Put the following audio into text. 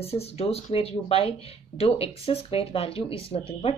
This is dou square u by dou x square value is nothing but